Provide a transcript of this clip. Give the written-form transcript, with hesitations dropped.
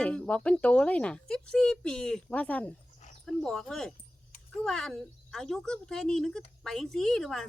บอกเป็นโตเลยน่ะ 14 ปี ว่าซั่น เพิ่นบอกเลย คือว่าอันอายุคือแค่นี้นึงก็ไปจังซี่หรือว่า